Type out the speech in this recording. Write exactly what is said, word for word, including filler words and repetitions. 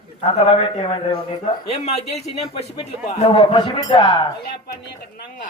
అంతలా పెట్టి ఏమైంది నీకు? ఏం మాకు తెలిసి నేను పసిపెట్లు. నువ్వు పసిబిడ్డ. పని నంగ.